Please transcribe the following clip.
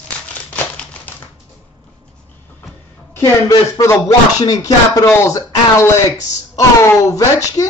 Canvas for the Washington Capitals, Alex Ovechkin.